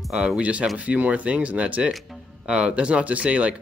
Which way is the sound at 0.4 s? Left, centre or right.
Right.